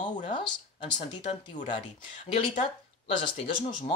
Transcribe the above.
Moure's en sentit antihorari. En realitat, les estrelles no es mouen.